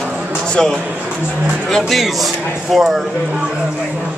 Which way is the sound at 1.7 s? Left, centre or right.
Centre.